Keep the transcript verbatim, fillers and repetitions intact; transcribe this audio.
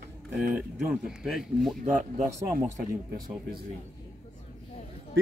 É, Jonathan, pega, dá, dá só uma mostradinha pro pessoal pra eles verem.